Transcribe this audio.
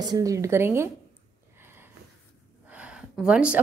Lesson read करेंगे। Once.